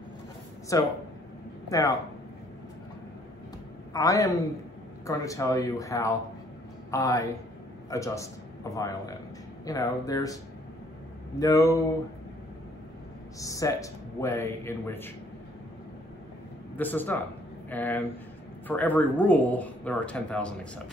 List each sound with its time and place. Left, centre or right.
0.7 s speech: centre
3.9 s a man's voice: centre
13.4 s speech: centre
16.7 s speech: centre